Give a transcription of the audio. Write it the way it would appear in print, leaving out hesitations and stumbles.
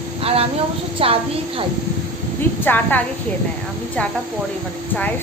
আর আমি অবশ্য চা দিয়েই খাই, দীপ চাটা আগে খেয়ে নেয়, আমি চাটা পরে, মানে চায়ের।